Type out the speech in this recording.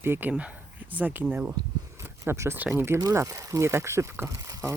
Biegiem zaginęło na przestrzeni wielu lat. Nie tak szybko. O.